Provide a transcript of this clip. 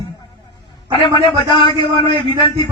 અને મને બધા આગેવાનોએ વિનંતી.